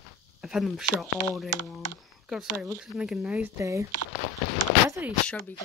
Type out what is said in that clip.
I've had them shut all day long. Look outside, it looks like a nice day. I said he shut because.